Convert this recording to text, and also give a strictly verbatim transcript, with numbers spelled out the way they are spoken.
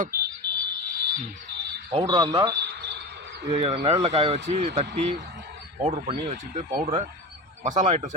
பவுடராக இருந்தால் இது நிழலில் காய வச்சு தட்டி பவுட்ரு பண்ணி வச்சுக்கிட்டு பவுடரை மசாலா ஐட்டம்.